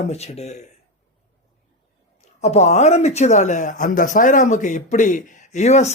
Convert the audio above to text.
ஆரம்பிச்சிடு. அப்போ ஆரம்பிச்சதால அந்த சாய்ராமுக்கு எப்படி யுஎஸ்.